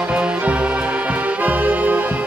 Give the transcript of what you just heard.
(no speech)